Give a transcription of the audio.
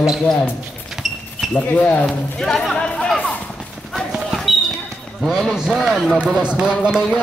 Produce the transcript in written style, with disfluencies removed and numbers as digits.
Lakyan. Lakyan. Belizan, madulas po ang kamay niya.